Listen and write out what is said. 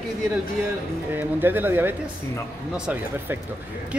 Que hoy día era el Día Mundial de la Diabetes? No. No sabía, perfecto. ¿Qué